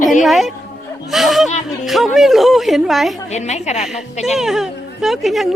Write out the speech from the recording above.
เห็นไหม นกงามดี เขาไม่รู้เห็นไหม เห็นไหมขนาดนกก็ยัง นกก็ยัง